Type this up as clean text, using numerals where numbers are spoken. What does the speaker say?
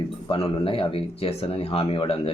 పనులు ఉన్నాయి, అవి చేస్తానని హామీ ఇవ్వడం జరిగింది.